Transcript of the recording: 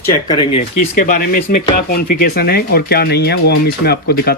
Check करेंगे कि इसके बारे में इसमें क्या कॉन्फ़िगरेशन है और क्या नहीं है, वो हम इसमें आपको दिखाते।